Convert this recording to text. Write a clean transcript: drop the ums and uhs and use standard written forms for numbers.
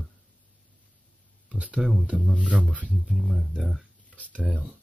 Поставил он там 0 граммов, не понимаю, да, поставил.